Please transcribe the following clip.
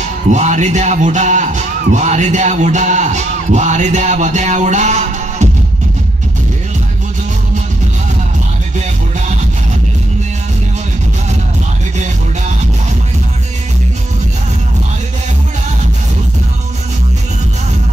వారి దేవుడా, వారి దేవుడా, వారి దేవ దేవుడా. వారి దేవుడా, వారి దేవుడా.